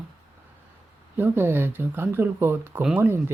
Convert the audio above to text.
여기 저 간절곶 공원인데.